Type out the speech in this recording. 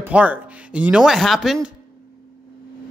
Apart. And you know what happened?